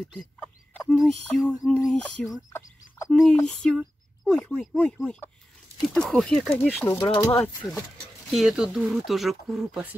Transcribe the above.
Ну все, ну и все, ну и все. Ой, ой, ой, ой. Петухов я, конечно, убрала отсюда. И эту дуру тоже, куру последнюю.